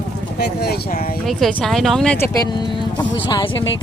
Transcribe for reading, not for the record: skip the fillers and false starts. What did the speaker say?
ไม่เคยใช้ ไม่เคยใช้น้องน่าจะเป็นกัมพูชาใช่ไหม